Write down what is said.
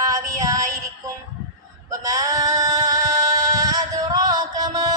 ആവിയായിരിക്കും. വമാ അദ്റാക മാ.